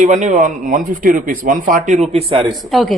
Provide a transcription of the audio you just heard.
ఇవన్నీ ₹150, ₹140 saris.